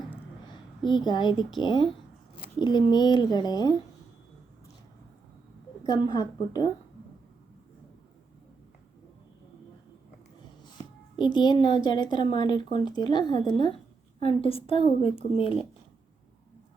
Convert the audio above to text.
ಈಗ ಇದಕ್ಕೆ ಇಲ್ಲಿ ಮೇಲ್ಗಡೆ ಗಮ್ ಹಾಕ್ಬಿಟ್ಟು ಇದೇನು ನಾವು ಜಡೆ ಥರ ಮಾಡಿಟ್ಕೊಂಡಿರ್ತೀವಲ್ಲ ಅದನ್ನು ಅಂಟಿಸ್ತಾ ಹೋಗಬೇಕು ಮೇಲೆ.